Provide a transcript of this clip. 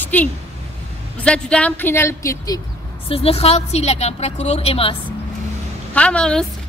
Eshiting. Biza juda ham qiynalib ketdik. Sizni xalq siylagan, prokuror emas. Hammamiz.